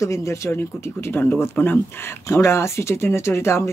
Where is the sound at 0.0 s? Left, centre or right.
Left.